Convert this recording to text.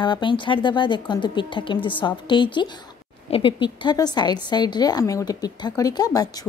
ହେବା ପାଇଁ ଛାଡ଼ିଦେବା। ଦେଖନ୍ତୁ, ପିଠା କେମିତି ସଫ୍ଟ ହେଇଛି। ଏବେ ପିଠାର ସାଇଡ଼୍ ସାଇଡ଼୍ରେ ଆମେ ଗୋଟେ ପିଠା ଖଡ଼ିକା ବା।